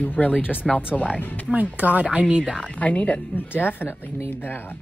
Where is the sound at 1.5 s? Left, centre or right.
Right.